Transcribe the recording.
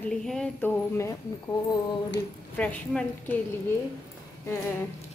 ली है, तो मैं उनको रिफ्रेशमेंट के लिए।